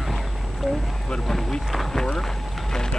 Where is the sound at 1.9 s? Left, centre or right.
Centre.